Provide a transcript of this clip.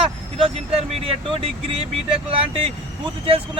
ఈరోజు intermediate, degree, BTech లాంటి పూర్తి చేసుకున్న.